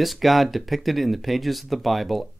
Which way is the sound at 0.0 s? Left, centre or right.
Centre.